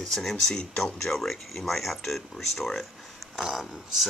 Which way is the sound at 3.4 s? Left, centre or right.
Centre.